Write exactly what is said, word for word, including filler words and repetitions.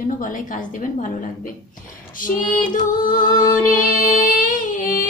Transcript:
জন্য গলায় কাজ দেবেন, ভালো লাগবে। সিঁদুরে।